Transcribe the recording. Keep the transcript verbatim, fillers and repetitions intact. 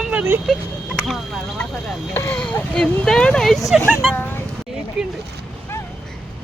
മതി. എന്താണ് ഐഷ? കേക്കുണ്ട്.